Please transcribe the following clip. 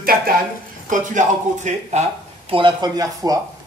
Tatane quand tu l'as rencontré, hein, pour la première fois.